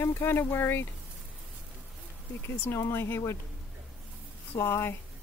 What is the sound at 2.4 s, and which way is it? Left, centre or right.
Speech, left.